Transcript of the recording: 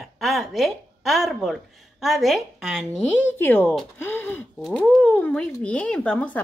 A de árbol. A de anillo. Muy bien. Vamos a